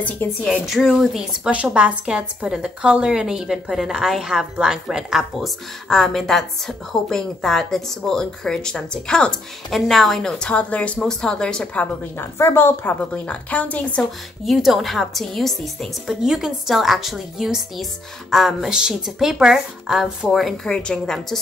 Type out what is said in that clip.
As you can see, I drew these bushel baskets, put in the color, and I even put in I have blank red apples. And that's hoping that this will encourage them to count. And now I know toddlers, most toddlers are probably not verbal, probably not counting, so you don't have to use these things, but you can still actually use these sheets of paper for encouraging them to